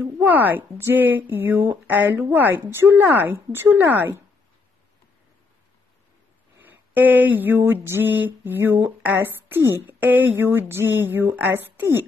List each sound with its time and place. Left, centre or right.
0.0 s speech: right
6.6 s a sound: right
8.5 s speech: right